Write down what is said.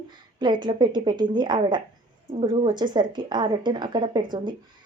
ప్లేట్లో పెట్టింది ఆవిడ. గురువు వచ్చేసరికి ఆ రొట్టెను అక్కడ పెడుతుంది.